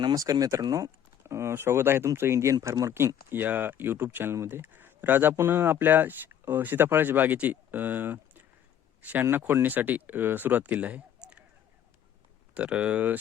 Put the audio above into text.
नमस्कार मित्रांनो, स्वागत आहे तुमचं Indian farmer king या यूट्यूब चॅनलमध्ये. तर आज आपण आपल्या सीताफळाच्या बागेची शेंडा खोडण्यासाठी सुरुवात केली आहे. तर.